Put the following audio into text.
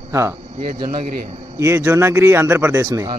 हाँ, ये जोन्नागिरी है। ये जोन्नागिरी आंध्र प्रदेश में।